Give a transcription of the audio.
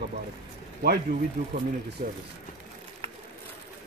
About it. Why do we do community service?